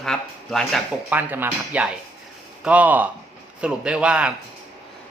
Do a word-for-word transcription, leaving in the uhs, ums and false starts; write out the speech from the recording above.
ครับ หลังจากปลุกปั้นกันมาพักใหญ่ ก็สรุปได้ว่า